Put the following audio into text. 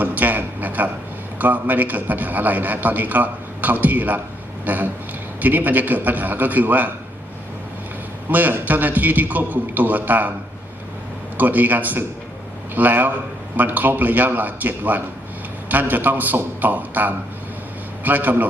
คนแจ้งนะครับ ก็ไม่ได้เกิดปัญหาอะไรนะตอนนี้ก็เข้าที่แล้วนะฮะทีนี้มันจะเกิดปัญหาก็คือว่า เมื่อเจ้าหน้าที่ที่ควบคุมตัวตาม กฎอัยการศึก แล้วมันครบระยะเวลา7 วัน ท่านจะต้องส่งต่อตาม พระกำหนด